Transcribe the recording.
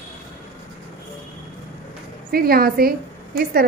फिर यहाँ से इस तरह।